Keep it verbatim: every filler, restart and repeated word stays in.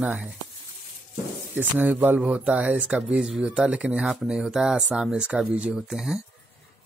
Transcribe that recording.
है। इसमें भी बल्ब होता है, इसका बीज भी होता है, लेकिन यहाँ पे नहीं होता है। आसाम में इसका बीज होते हैं।